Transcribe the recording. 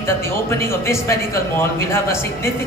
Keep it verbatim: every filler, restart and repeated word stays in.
That the opening of this medical mall will have a significant